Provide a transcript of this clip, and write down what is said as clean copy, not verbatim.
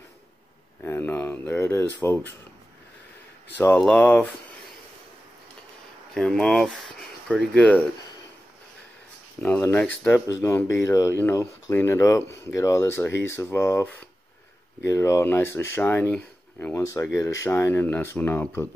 And there it is, folks. It's all off. Came off pretty good. Now the next step is going to be to, you know, clean it up, get all this adhesive off, get it all nice and shiny. And once I get it shining, that's when I'll put